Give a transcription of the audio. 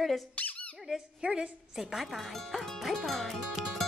Here it is. Here it is. Here it is. Say bye-bye. Bye-bye.